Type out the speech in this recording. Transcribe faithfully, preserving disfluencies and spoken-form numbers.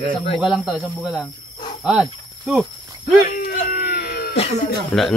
Isang buga lang to, isang buga lang. One, two, three. Wala.